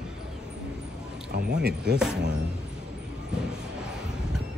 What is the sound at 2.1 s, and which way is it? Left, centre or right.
Speech, right.